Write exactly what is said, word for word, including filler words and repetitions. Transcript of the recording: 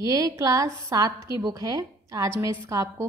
ये क्लास सात की बुक है। आज मैं इसका आपको।